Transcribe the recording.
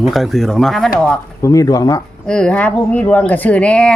มันก็ถือดอกเนาะ หามันออก ผู้มีดวงเนาะ เออ หาผู้มีดวงก็ซื้อแน่